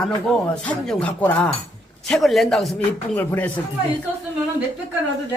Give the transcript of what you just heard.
안 오고 사진 좀 갖고 오라. 책을 낸다고 했으면 예쁜 걸 보냈을 텐데. 있었으면 몇백 가라도.